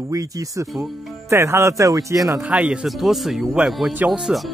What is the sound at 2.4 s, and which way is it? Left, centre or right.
Speech, right.